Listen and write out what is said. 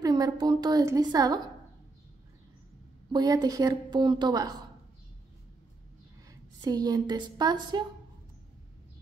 Primer punto deslizado, voy a tejer punto bajo. Siguiente espacio.